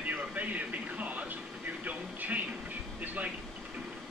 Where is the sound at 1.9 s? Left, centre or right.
Right.